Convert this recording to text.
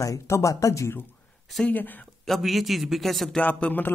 आए तब आता 0, सही है। अब ये चीज भी कह सकते हो आप, मतलब।